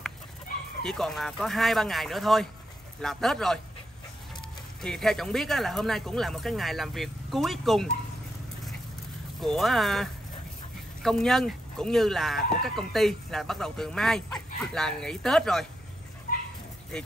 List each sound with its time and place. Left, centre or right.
0.8 s speech: centre
4.8 s speech: centre
9.4 s speech: centre
16.3 s cat: left